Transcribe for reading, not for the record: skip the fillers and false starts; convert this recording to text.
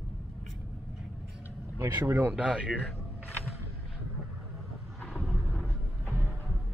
Make sure we don't die here.